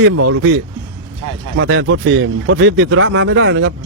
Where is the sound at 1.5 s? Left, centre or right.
Right.